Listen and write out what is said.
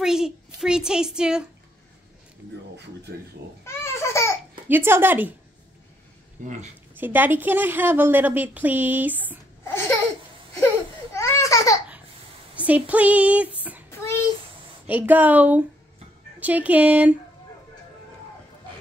Free taste too. You get all free taste though. You tell Daddy. Say, Daddy, can I have a little bit, please? Say, please. Please. Hey, go. Chicken.